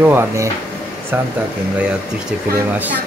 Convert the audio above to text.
日はね、サンタ君がやってきてくれました。